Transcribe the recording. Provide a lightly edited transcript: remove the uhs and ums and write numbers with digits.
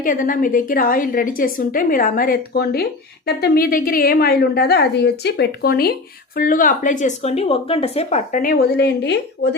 ఏదైనా మీ దగ్గర oil ready చేసి ఉంటే మీరు అమర్ ఎత్తుకోండి, లేకపోతే మీ దగ్గర ఏం ఆయిల్ ఉంటుందో అది వచ్చి పెట్టుకొని ఫుల్గా అప్లై చేసుకోండి. ఒక గంట సేపు అట్టనే వదిలేయండి.